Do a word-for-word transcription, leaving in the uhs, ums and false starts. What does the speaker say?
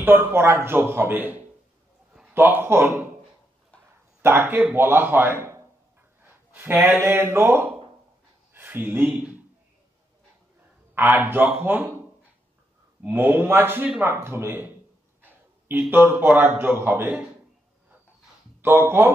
ইতর পরাগযোগ হবে তখন তাকে বলা হয় ফ্যালেনোফিলি। আর যখন মৌমাছির মাধ্যমে ইতর পরাগযোগ হবে তখন।